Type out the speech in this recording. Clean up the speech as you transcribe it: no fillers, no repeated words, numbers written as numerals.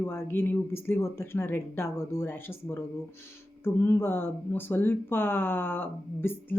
ಆಗಿ ನೀವು ಬಿಸಿಲಿಗೆ ಹೋದ ತಕ್ಷಣ ರೆಡ್ ಆಗೋದು, ರ್ಯಾಷಸ್ ಬರೋದು, ತುಂಬ ಸ್ವಲ್ಪ ಬಿಸಿಲು.